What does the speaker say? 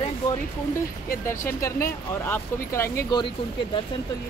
गौरीकुंड के दर्शन करने और आपको भी कराएंगे गौरीकुंड के दर्शन। तो ये